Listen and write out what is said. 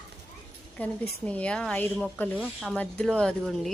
కనిపిస్తున్నాయా 5 మొక్కలు ఆ మధ్యలో అదిగోండి.